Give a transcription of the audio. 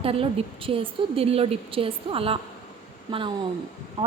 వాటర్లో డిప్ చేస్తూ, దీనిలో డిప్ చేస్తూ అలా మనం.